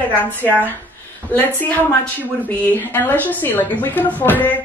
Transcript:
Elegancia. Let's see how much he would be, and let's just see, like, if we can afford it.